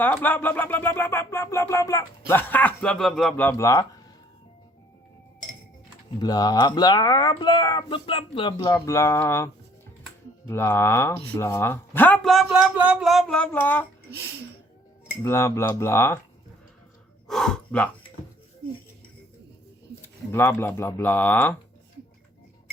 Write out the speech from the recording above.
Bla bla bla bla bla bla bla bla bla bla bla bla bla bla bla bla bla bla bla bla bla bla bla bla bla bla bla bla bla bla bla bla bla bla bla bla bla bla bla bla bla bla bla bla.